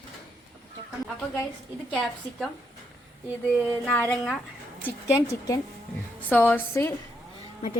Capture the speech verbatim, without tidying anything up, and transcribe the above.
അപ്പോൾ ഗൈസ്, ഇത് ക്യാപ്സിക്കം, ഇത് നാരങ്ങ, chicken chicken sauce, മറ്റേ.